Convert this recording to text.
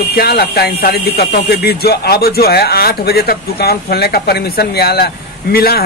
तो क्या लगता है इन सारी दिक्कतों के बीच जो अब जो है 8 बजे तक दुकान खोलने का परमिशन मिला।